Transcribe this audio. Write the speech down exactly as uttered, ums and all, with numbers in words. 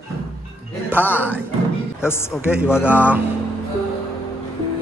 Bye. Yes, okay, ಇವಾಗ.